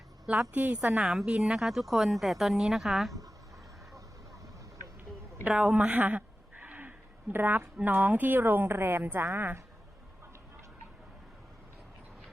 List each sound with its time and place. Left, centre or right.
0.5 s a woman's voice: right
0.9 s a woman's voice: centre
5.5 s a woman's voice: centre
6.0 s a sound: right
7.3 s a woman's voice: right